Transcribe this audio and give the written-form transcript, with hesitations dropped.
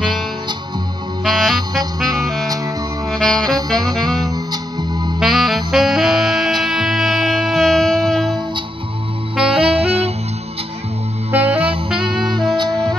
(no speech)